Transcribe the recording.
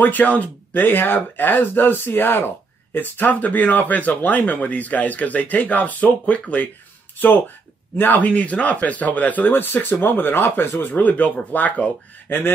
Only challenge they have, as does Seattle, it's tough to be an offensive lineman with these guys because they take off so quickly. So now he needs an offense to help with that. So they went 6-1 with an offense that was really built for Flacco. And then